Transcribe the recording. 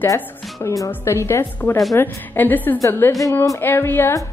Desks, or you know, study desk, whatever. And this is the living room area.